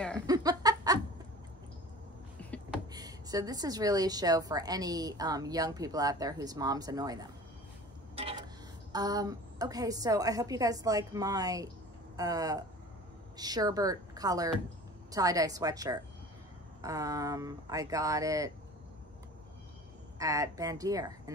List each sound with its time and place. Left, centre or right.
0.3 s a sound: centre
2.9 s a woman's voice: centre
8.2 s vehicle: centre
8.9 s a woman's voice: centre
20.2 s a woman's voice: centre